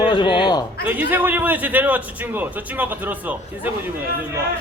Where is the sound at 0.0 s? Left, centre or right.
Left.